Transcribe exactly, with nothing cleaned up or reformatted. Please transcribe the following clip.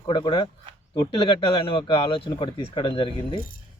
కూడా కూడా తొట్టెలు కట్టాలనే ఒక ఆలోచన కూడా తీసుకోవడం జరిగింది.